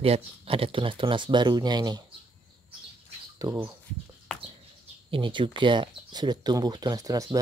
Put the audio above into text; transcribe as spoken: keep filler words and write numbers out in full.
Lihat, ada tunas-tunas barunya ini. Tuh. Ini juga sudah tumbuh tunas-tunas baru.